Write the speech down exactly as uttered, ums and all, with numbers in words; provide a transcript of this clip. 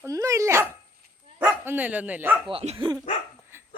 ഒന്നുമില്ല, ഒന്നുമില്ല, ഒന്നുമില്ല, പോവാം.